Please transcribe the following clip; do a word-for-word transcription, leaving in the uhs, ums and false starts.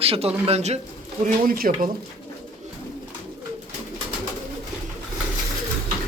Kuşatalım bence. Buraya on iki yapalım.